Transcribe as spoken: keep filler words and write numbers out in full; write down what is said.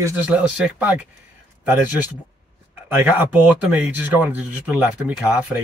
Is this little sick bag that is just, like, I bought them ages ago and they've just been left in my car for